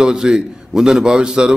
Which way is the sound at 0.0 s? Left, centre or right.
Centre.